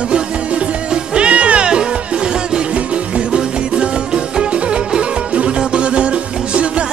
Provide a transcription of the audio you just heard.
(no speech)